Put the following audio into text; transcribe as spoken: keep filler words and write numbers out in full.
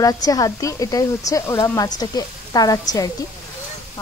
ঘোরাচ্ছে হাত দিয়ে, এটাই হচ্ছে ওরা মাছটাকে তাড়াচ্ছে আর কি।